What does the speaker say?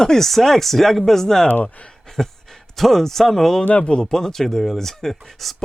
Ну і секс, як без нього. То саме головне було, по ночах дивилися.